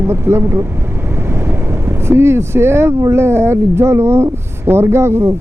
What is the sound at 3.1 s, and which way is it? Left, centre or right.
Speech, right.